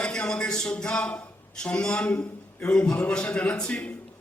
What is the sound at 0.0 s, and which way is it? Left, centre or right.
A man's voice, centre.